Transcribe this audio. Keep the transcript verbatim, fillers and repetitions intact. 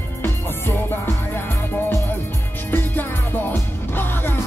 A szobájából, s pikában.